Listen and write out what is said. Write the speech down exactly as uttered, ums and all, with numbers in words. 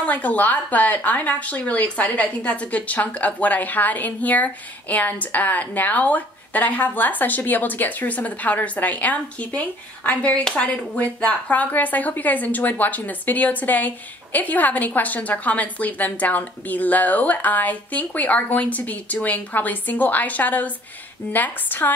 Like a lot, but I'm actually really excited. I think that's a good chunk of what I had in here, and uh, now that I have less, I should be able to get through some of the powders that I am keeping. I'm very excited with that progress. I hope you guys enjoyed watching this video today. If you have any questions or comments, leave them down below. I think we are going to be doing probably single eyeshadows next time.